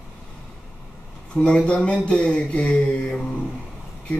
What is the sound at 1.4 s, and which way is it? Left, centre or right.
Mantra, centre.